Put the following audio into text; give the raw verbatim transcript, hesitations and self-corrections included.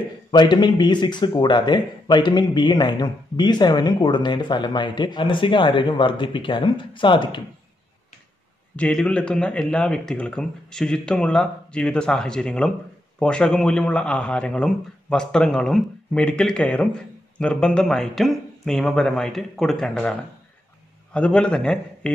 Vitamin B six കൂടാതെ vitamin B നയനും B സെവനും കൂടുന്നതിൻ്റെ ഫലമായിട്ട് മാനസിക ആരോഗ്യം വർദ്ധിപ്പിക്കാനും സാധിക്കും. ജയിലുകളിലെത്തുന്ന എല്ലാ വ്യക്തികൾക്കും ശുചിത്വമുള്ള ജീവിത സാഹചര്യങ്ങളും പോഷകമൂല്യമുള്ള ആഹാരങ്ങളും വസ്ത്രങ്ങളും മെഡിക്കൽ കെയറും നിർബന്ധമായിട്ടും നിയമപരമായിട്ട് കൊടുക്കേണ്ടതാണ്. അതുപോലെ തന്നെ.